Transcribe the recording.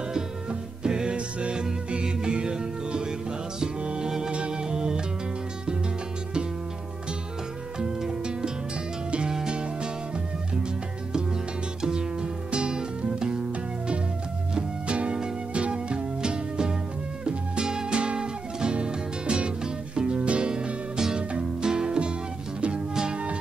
Es sentimiento y razón.